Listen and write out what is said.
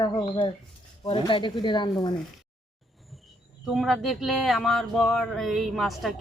হবে পরে কাইটে কুটে রান্ধবো। মানে তোমরা দেখলে আমার বর এই মাছটা।